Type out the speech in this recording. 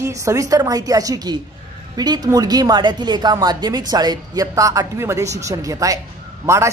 सविस्तर माहिती अशी की पीडित मुलगी माढ्यातील एका माध्यमिक शाळेत इयत्ता 8वीमध्ये शिक्षण घेत आहे. माढा.